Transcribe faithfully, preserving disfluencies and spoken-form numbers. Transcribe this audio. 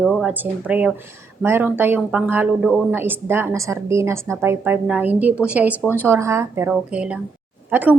At siyempre, mayroon tayong panghalo doon na isda na sardinas na five five na hindi po siya sponsor ha, pero okay lang. At kung